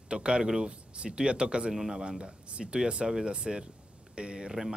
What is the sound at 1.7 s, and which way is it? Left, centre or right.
Speech, centre.